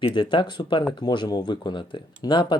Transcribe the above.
Піде так суперник, можемо виконати напад.